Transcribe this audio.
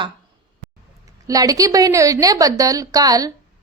लाडकी बहीण योजनेबद्दल काल.